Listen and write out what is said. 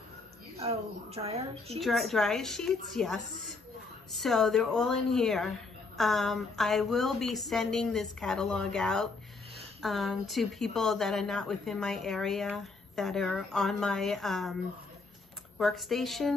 Oh, dryer sheets? Dryer sheets, yes. So they're all in here. I will be sending this catalog out to people that are not within my area, that are on my workstation.